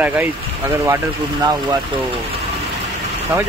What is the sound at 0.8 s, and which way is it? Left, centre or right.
Speech, centre.